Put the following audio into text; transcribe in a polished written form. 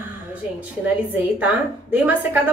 Aí, gente, finalizei, tá? Dei uma secada.